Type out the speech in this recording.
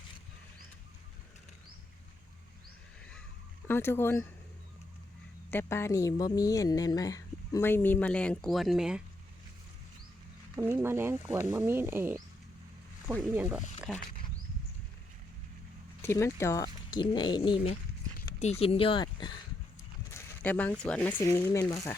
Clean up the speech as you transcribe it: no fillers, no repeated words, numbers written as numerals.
เอาทุกคน แต่ป่านี่บ่มีอันนั้นไหมไม่มีแมลงกวนไหม บ่มีแมลงกวนบ่มีไอ้ พวกอีหยังก็ค่ะ ที่มันเจาะกินไอ้นี่ไหม ตีกินยอด แต่บางสวนมันสิมีแม่นบ่ค่ะ